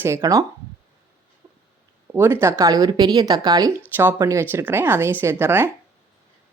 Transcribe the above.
சேர்க்கணும். ஒரு தக்காளி, ஒரு பெரிய தக்காளி சாப் பண்ணி வச்சுருக்கிறேன், அதையும் சேர்த்துட்றேன்.